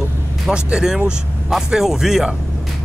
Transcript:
Nós teremos a ferrovia.